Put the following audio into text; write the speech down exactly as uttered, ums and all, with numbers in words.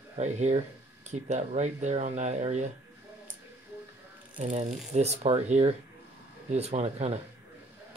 Right here, keep that right there on that area. And then this part here, you just wanna kinda